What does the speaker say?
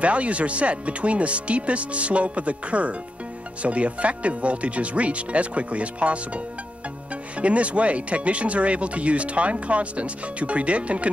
Values are set between the steepest slope of the curve, so the effective voltage is reached as quickly as possible. In this way, technicians are able to use time constants to predict and